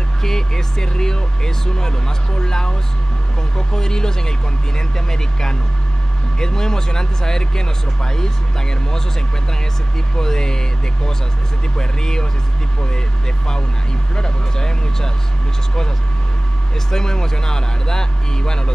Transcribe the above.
Que este río es uno de los más poblados con cocodrilos en el continente americano. Es muy emocionante saber que en nuestro país tan hermoso se encuentran este tipo de cosas, este tipo de ríos, este tipo de fauna y flora, porque se ven muchas, muchas cosas. Estoy muy emocionado, la verdad, y bueno, los